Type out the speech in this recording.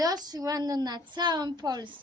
Rozsôłónô na całą Pòlskã.